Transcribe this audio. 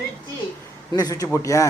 இன்னும் சுவிட்சு போட்டியா?